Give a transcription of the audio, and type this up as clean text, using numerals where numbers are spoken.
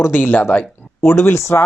ഇല്ലാതായി. ഒടുവിൽ.